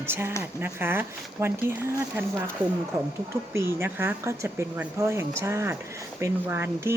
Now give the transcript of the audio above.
ชาตินะคะ วันที่ 5 ธันวาคมของทุกๆปีนะคะ ก็จะเป็นวันพ่อแห่งชาติ เป็นวันที่